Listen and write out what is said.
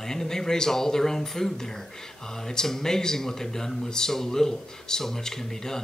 And they raise all their own food there. It's amazing what they've done with so little. So much can be done.